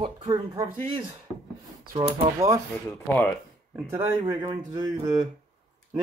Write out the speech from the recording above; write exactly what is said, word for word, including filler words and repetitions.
What Proven Privateers? It's Rise Half-Life. Go to the pirate. And today we're going to do the